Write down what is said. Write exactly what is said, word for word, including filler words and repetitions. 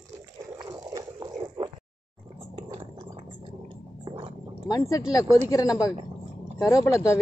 மண் சட்டியில் கொதிக்கிற நம்ம கருவேப்பிலை துவையல்.